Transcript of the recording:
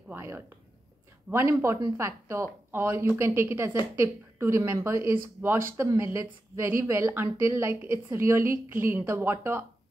Required. One important factor, or you can take it as a tip to remember, is wash the millets very well until like it's really clean. The water